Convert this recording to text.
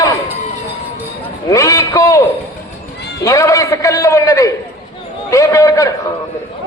మీకు 20 సెకండ్లు ఉన్నది. టేప్ ఎవరికడ?